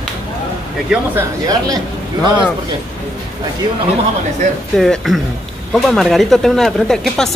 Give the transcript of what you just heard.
Y aquí vamos a llegarle de una vez porque aquí nos vamos a amanecer. Compa Margarito, tengo una pregunta. ¿Qué pasó?